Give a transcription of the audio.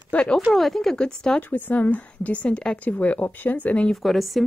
But overall, I think a good start with some decent activewear options. And then you've got a